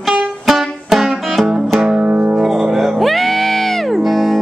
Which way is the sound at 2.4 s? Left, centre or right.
Centre.